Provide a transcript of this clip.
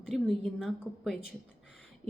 Потрібно її накопичити.